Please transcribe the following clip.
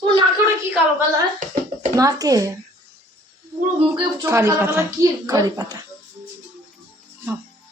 তোর নাকে ওটা কি কালো কালার? নাকে পুরো মুখে চোখ কালো কারি পাতা। কালার কি এগুলো? কারি পাতা। নাও।